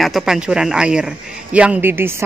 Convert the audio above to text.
Atau pancuran air yang didesain.